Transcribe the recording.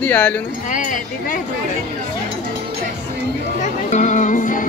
De alho, né? É, de verdura.